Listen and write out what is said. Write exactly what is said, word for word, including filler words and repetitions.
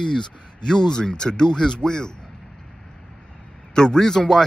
He's using to do his will. The reason why